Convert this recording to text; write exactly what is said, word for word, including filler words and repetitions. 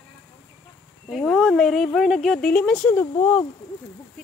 Ayun, may river na gyud. Dili man siya lubog.